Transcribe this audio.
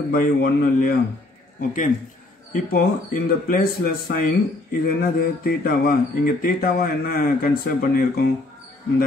By 1 இல்லையா? Okay, இப்போது இந்த பிளேஸில் சைன் இது என்னது? தீட்டாவா? இங்கே தீட்டாவா என்ன கன்சிடர் பண்ணியிருக்கோம்? இந்த